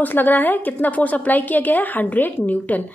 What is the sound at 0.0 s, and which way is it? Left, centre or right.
A woman's voice, left.